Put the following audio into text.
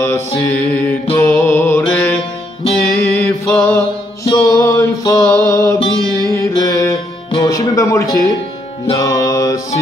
Si, do, re, mi, fa, sol, fa, mi, re, do. Şimdi bemol 2. La, si.